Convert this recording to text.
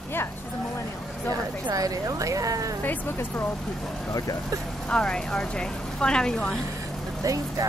Yeah, she's a millennial. She's over Facebook. I tried it. I'm like, yeah. Facebook is for old people. Okay. All right, RJ. Fun having you on. Thanks, guys.